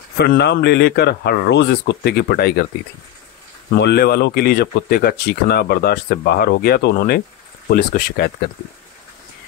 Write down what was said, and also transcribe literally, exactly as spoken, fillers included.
फिर नाम ले लेकर हर रोज इस कुत्ते की पिटाई करती थी। मोहल्ले वालों के लिए जब कुत्ते का चीखना बर्दाश्त से बाहर हो गया तो उन्होंने पुलिस को शिकायत कर दी।